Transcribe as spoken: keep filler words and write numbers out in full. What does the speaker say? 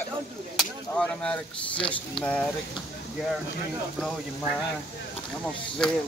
Automatic, systematic, guaranteed to blow your mind. I'm gonna say it.